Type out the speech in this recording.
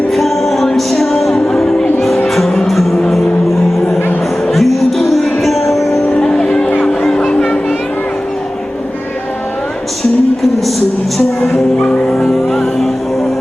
ข้างฉัน ขอเพียงมีเราอยู่ด้วยกัน ฉันก็สุขใจ